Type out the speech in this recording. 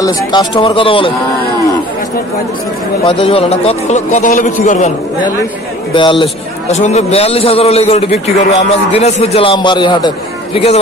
Customer কত বলে? 35 বলে না। কত হলে বিক্রি করবেন? 42। দর্শক বন্ধু, 42,000 হলে এই গরুটি বিক্রি করবে। আমরা আছি দিনাজপুর জেলা আমবাড়ি হাটে। ঠিক আছে।